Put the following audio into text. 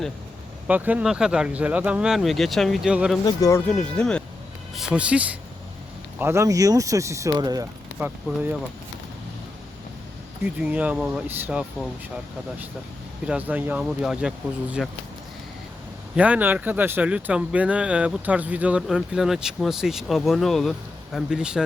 Bakın ne kadar güzel. Adam vermiyor. Geçen videolarımda gördünüz değil mi? Sosis. Adam yığmış sosisi oraya. Bak buraya bak. Bir dünya mama israf olmuş arkadaşlar. Birazdan yağmur yağacak, bozulacak. Yani arkadaşlar lütfen bana bu tarz videoların ön plana çıkması için abone olun. Ben bilinçlendirdim.